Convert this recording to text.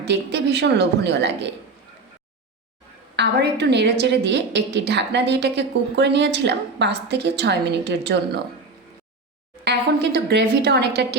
দেখতে ভীষণ লোভনীয় লাগে। আবার একটু নেড়ে চেড়ে দিয়ে একটি ঢাকনা দিয়ে এটাকে কুক করে নিয়েছিলাম 5 থেকে 6 মিনিটের জন্য। এখন কিন্তু গ্রেভিটা অনেকটা।